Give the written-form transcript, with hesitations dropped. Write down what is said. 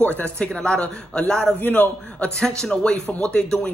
That's taking a lot of, you know, attention away from what they're doing.